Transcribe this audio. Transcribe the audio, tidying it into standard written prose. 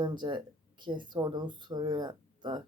Önceki sorduğumuz soruya da.